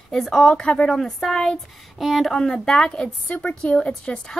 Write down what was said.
is all covered on the sides, and on the back it's super cute. It's just